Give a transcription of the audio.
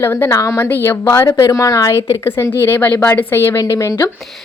வந்து நாம் வந்து எவ்வாறு பெருமான் ஆலயத்திற்கு சென்று இறை வழிபாடு செய்ய வேண்டும் என்றும்.